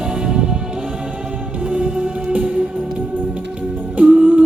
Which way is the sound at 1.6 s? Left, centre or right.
Right.